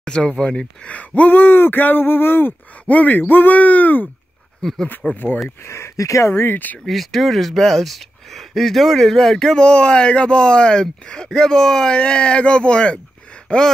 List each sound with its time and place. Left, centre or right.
0.0 s speech: centre; by 2.5 s left
2.9 s speech: left
4.6 s speech: centre
5.1 s speech: left
5.6 s speech: left
6.3 s speech: left
6.9 s speech: centre